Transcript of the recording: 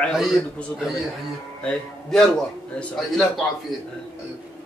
Haye. Kusoo diray. Haye. Haye. Diyaar waa. Haye, soco. Haye, Ilaah ku caafiye. Haye.